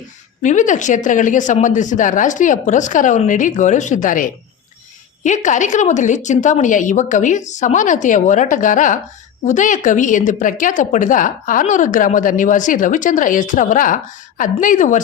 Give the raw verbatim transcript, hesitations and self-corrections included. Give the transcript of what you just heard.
ವಿವಿಧ ಕ್ಷೇತ್ರಗಳಿಗೆ ಸಂಬಂಧಿಸಿದ ರಾಷ್ಟ್ರೀಯ ಪುರಸ್ಕಾರವನ್ನು ನೀಡಿ ಗೌರವಿಸಿದ್ದಾರೆ. ಈ ಕಾರ್ಯಕ್ರಮದಲ್ಲಿ ಚಿಂತಾಮಣಿಯ ಯುವ ಕವಿ, ಸಮಾನತೆಯ ಹೋರಾಟಗಾರ, ಉದಯ ಕವಿ ಎಂದು ಪ್ರಖ್ಯಾತ ಪಡೆದ ಆನೂರು ಗ್ರಾಮದ ನಿವಾಸಿ ರವಿಚಂದ್ರ ಎಸ್ರವರ ಹದಿನೈದು ವರ್ಷ.